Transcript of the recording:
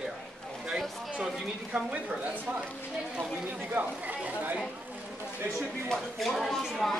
Okay? So if you need to come with her, that's fine. But we need to go, okay? There should be, what, 4 more spots?